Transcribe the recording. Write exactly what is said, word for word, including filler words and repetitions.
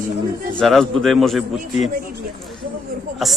Зараз буде, може бути.